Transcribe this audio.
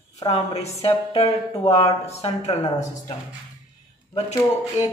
From receptor toward central nervous system. बच्चों, एक